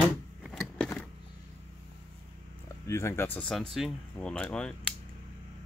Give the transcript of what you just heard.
You think that's a Scentsy? A little nightlight?